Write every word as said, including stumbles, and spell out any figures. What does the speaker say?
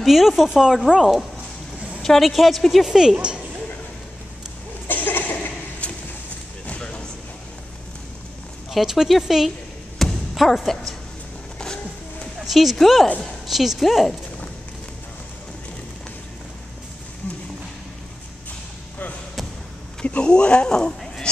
Beautiful forward roll. Try to catch with your feet. Catch with your feet. Perfect. She's good. She's good. Wow.